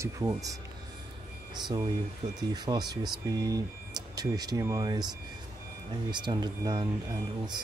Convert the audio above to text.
Ports. So you've got the fast USB, two HDMIs, a standard LAN, and also